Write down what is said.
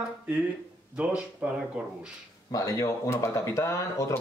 Y 2 para Corvus. Vale, yo uno para el capitán, otro